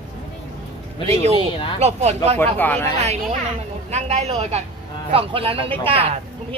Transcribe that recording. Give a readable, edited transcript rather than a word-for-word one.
ไม่ได้อยู่ นะ หลบฝนก่อนค่ะคุณพี่ข้างในนู้นนั่งได้เลยกันสองคนนั้นมันไม่กล้าคุณพี่